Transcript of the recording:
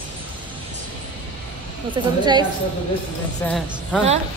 Want to say something, Chase? Social distancing signs. Huh? Huh?